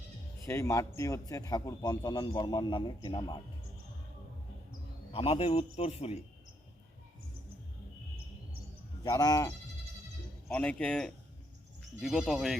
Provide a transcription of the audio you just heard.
সেই মাঠটি হচ্ছে ঠাকুর পঞ্চানন বর্মার নামে কেনা মাঠ। আমাদের উত্তরসূরি যারা অনেকে বিগত হয়ে।